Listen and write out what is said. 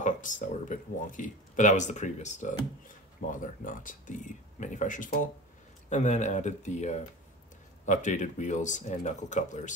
Hooks that were a bit wonky, but that was the previous modeler, not the manufacturer's fault. And then added the updated wheels and knuckle couplers.